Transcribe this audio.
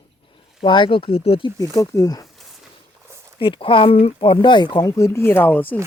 ไว้ก็คือตัวที่ปิดก็คือ ปิดความอ่อนด้อยของพื้นที่เราซึ่ง